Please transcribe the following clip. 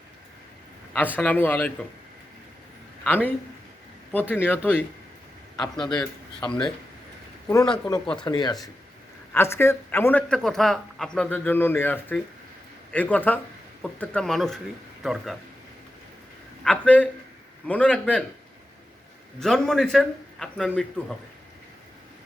আসসালামু আলাইকুম। আমি প্রতিনিয়তই আপনাদের সামনে কোনো না কোনো কথা নিয়ে আসি। আজকে এমন একটা কথা আপনাদের জন্য নিয়ে আসছি, এই কথা প্রত্যেকটা মানুষেরই দরকার। আপনি মনে রাখবেন, জন্ম নিছেন, আপনার মৃত্যু হবে।